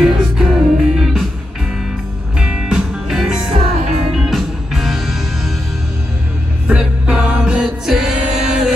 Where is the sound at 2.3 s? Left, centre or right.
Centre.